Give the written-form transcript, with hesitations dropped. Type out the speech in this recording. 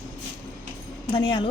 ధనియాలు.